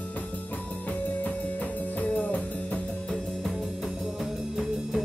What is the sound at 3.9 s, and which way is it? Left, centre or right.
Music, centre.